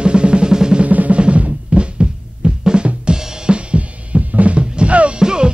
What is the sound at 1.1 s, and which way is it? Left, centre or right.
Drum, right.